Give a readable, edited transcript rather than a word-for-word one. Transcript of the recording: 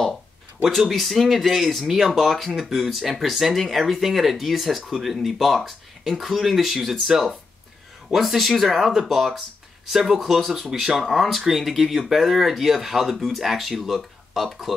What you'll be seeing today is me unboxing the boots and presenting everything that Adidas has included in the box, including the shoes itself. Once the shoes are out of the box, several close-ups will be shown on screen to give you a better idea of how the boots actually look up close.